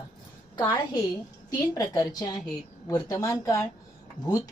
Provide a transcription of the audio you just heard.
काळ हे तीन प्रकारचे आहेत: वर्तमान काळ, भूत.